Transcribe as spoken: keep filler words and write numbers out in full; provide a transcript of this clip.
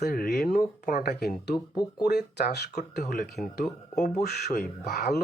রেণু পোনাটা কিন্তু পুকুরে চাষ করতে হলে কিন্তু অবশ্যই ভালো।